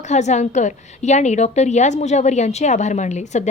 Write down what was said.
खाजांकर यांनी डॉक्टर रियाज मुजावर यांचे आभार मानले. सध्या.